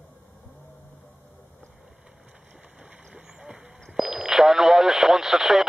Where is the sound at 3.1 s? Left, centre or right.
Centre.